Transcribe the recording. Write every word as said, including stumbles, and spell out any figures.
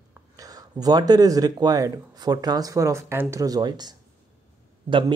Water is required for transfer of antherozoids. The